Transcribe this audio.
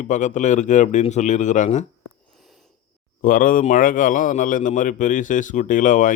பக்கத்தில் இருக்குது அப்படின்னு சொல்லியிருக்கிறாங்க. வர்றது மழை காலம், அதனால் இந்த மாதிரி பெரிய சைஸ் குட்டிகளாக வாங்கி.